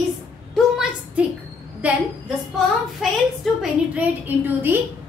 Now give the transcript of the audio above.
Is too much thick, then the sperm fails to penetrate into the